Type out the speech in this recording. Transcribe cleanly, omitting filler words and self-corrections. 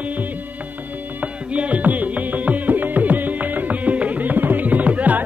(no speech)